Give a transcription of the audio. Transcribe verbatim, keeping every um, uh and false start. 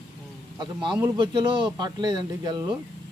అసలు మామూలు బొచ్చెలో పట్టలేదండి గెలలు.